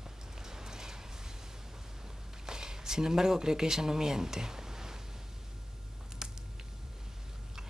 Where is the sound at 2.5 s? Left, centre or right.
Right.